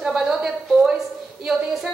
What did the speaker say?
Trabalhou depois, e eu tenho certeza.